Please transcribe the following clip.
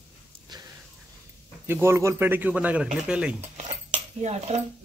ये गोल गोल पेड़े क्यों बना के रख लिए पहले ही? ये आटा।